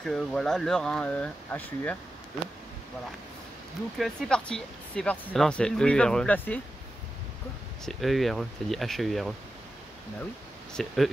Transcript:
Voilà, l'heure, hein, HUR, E, voilà. Donc c'est parti, c'est parti, c'est parti. Non, c'est Louis va vous placer. Quoi? C'est EURE, t'as dit HEURE. Bah oui. C'est